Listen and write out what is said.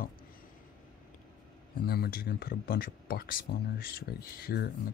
And then we're just going to put a bunch of box spawners right here in the